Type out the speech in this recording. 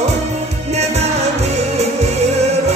내 마음으로.